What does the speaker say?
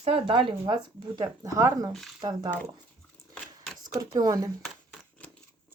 Все далі у вас буде гарно та вдало. Скорпіони.